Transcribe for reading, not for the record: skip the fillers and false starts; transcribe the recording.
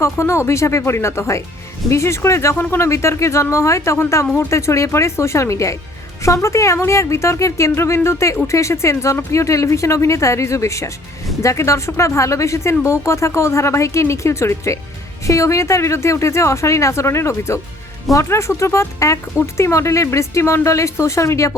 কখনো অভিশাপে পরিণত হয়। বিশেষ করে যখন কোনো বিতর্কের জন্ম হয়, তখন তা মুহূর্তে ছড়িয়ে পড়ে সোশ্যাল মিডিয়ায়। সম্প্রতি এমনই এক বিতর্কের কেন্দ্রবিন্দুতে উঠে এসেছেন জনপ্রিয় টেলিভিশন অভিনেতা রিজু বিশ্বাস, যাকে দর্শকরা ভালোবেসেছেন বউ কথা কও ধারাবাহিকে নিখিল চরিত্রে। সেই অভিনেতার বিরুদ্ধে উঠেছে অশালীন আচরণের অভিযোগ। ঘটনার সূত্রপাত এক উঠতি মডেলের বৃষ্টি মণ্ডলের সোশ্যাল মিডিয়া।